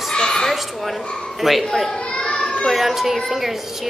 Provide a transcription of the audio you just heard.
The first one, and then you put it onto your fingers.